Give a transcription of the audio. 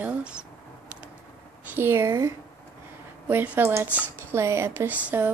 Here with a Let's Play episode.